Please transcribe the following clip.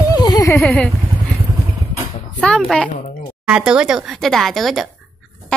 Sampai. Tunggu, tunggu, tunggu, tunggu.